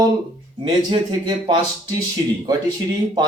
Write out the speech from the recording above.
মেঝে থেকে 5টি সিঁড়ি, কয়টি সিঁড়ি?